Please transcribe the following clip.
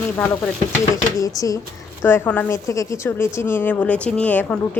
ভালো করে পেঁচিয়ে রেখে দিয়েছি। তো এখন আমি এর থেকে কিছু লেচি নিয়ে নেব। লেচি নিয়ে এখন রুটি।